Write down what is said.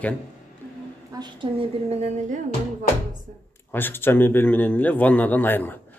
Экен. Ашыкча мебель менен эле, анан ваннасы. Ашыкча мебель менен эле, ваннадан айырма.